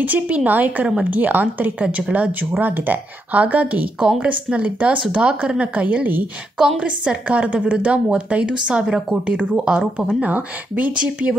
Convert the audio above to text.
BJP ನಾಯಕರ ಮಧ್ಯೆ ಆಂತರಿಕ ಜಗಳ ಜೋರಾಗಿದೆ. ಹಾಗಾಗಿ ಕಾಂಗ್ರೆಸ್ನಲ್ಲಿದ್ದ ಸುಧಾಕರನ ಕೈಯಲ್ಲಿ ಕಾಂಗ್ರೆಸ್ ಸರ್ಕಾರದ ವಿರುದ್ಧ 35,000 ಕೋಟಿ ರು ಆರೋಪವನ್ನು ಬಿಜೆಪಿಯವರು.